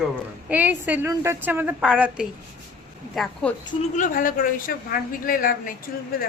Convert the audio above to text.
এই সেলুনটা হচ্ছে আমাদের পাড়াতেই। দেখো চুলগুলো ভালো করে, ওইসব ভাঁট বিগলে লাভ নাই, চুলগুলো।